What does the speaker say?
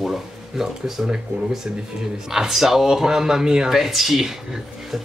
Culo. No, questo non è culo, questo è difficilissimo. Mazza, oh. Mamma mia. Pezzi.